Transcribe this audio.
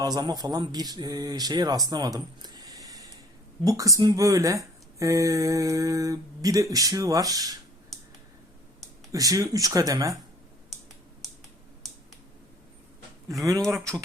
Azalma falan bir şeye rastlamadım. Bu kısmı böyle. Bir de ışığı var. Işığı 3 kademe. Lümen olarak çok